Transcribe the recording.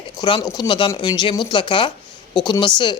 Kur'an okunmadan önce mutlaka okunması.